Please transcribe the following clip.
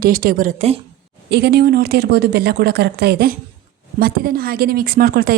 ಟೇಸ್ಟಿಯಾಗಿ ಬರುತ್ತೆ. ಈಗ ನೀವು ನೋಡ್ತಾ ಇರ್ಬೋದು, ಬೆಲ್ಲ ಕೂಡ ಕರಗ್ತಾ ಇದೆ. ಮತ್ತಿದನ್ನು ಹಾಗೇನೆ ಮಿಕ್ಸ್ ಮಾಡ್ಕೊಳ್ತಾ.